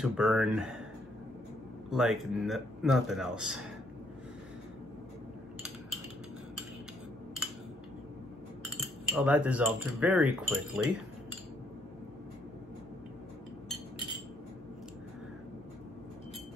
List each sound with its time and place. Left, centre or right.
0.0 s speech: centre
1.9 s speech: centre
8.6 s cutlery: centre